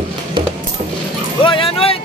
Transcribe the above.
Oh, yan, wait.